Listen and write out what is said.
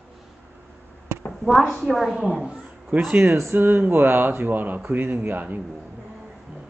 Wash your hands. 글씨는 쓰는 거야, 지환아. 그리는 게 아니고.